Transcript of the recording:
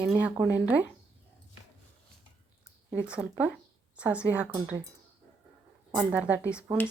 ಎಣ್ಣೆ ಹಾಕ್ಕೊಂಡೇನ್ರಿ. ಇದಕ್ಕೆ ಸ್ವಲ್ಪ ಸಾಸಿವೆ ಹಾಕೊಂಡ್ರಿ, ಒಂದು ಅರ್ಧ ಟೀ ಸ್ಪೂನ್.